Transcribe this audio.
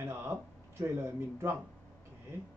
Of trailer Min Drong. Okay.